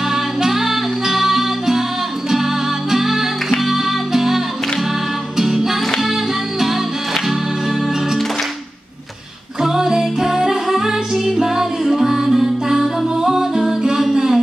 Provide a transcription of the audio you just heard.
これから始まるあなたの物語。